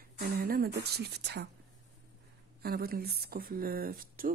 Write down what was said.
أنا هنا ما درتش الفتحة، أنا بغيت نلصقو في الثوب.